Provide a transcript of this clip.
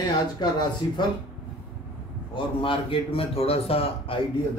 आज का राशिफल और मार्केट में थोड़ा सा आइडिया।